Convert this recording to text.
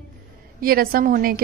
ये रस्म होने के।